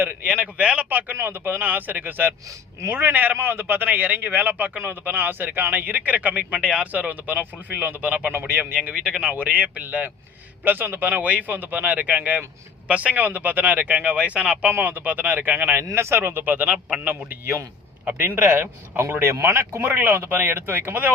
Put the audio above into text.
எனக்கு வேலை பார்க்கணும்னு வந்து பார்த்தீங்கன்னா ஆசை இருக்குது சார். முழு நேரமாக வந்து பார்த்தீங்கன்னா இறங்கி வேலை பார்க்கணும்னு வந்து பார்த்தீங்கன்னா ஆசை இருக்குது. ஆனால் இருக்கிற கமிட்மெண்ட்டை யார் சார் வந்து பார்த்தீங்கன்னா ஃபுல்ஃபில் வந்து பார்த்தீங்கன்னா பண்ண முடியும்? எங்கள் வீட்டுக்கு நான் ஒரே பிள்ளை, ப்ளஸ் வந்து பார்த்தீங்கன்னா ஒய்ஃப் வந்து பார்த்தீங்கன்னா இருக்காங்க, பசங்க வந்து பார்த்தீங்கன்னா இருக்காங்க, வயசான அப்பா அம்மா வந்து பார்த்தீங்கன்னா இருக்காங்க. நான் என்ன சார் வந்து பார்த்தீங்கன்னா பண்ண முடியும் அப்படின்ற அவங்களுடைய மனக்குமுறல்களை வந்து பார்த்தீங்கன்னா எடுத்து வைக்கும்போது.